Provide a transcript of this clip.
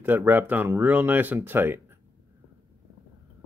That wrapped on real nice and tight.